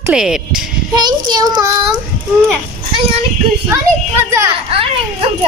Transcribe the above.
Chocolate. Thank you, Mom. আমি অনেক খুশি, অনেক মজা, অনেক মজা।